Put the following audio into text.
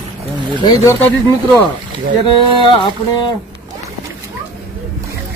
જય દ્વારકાધીશ મિત્રો, અત્યારે આપણે.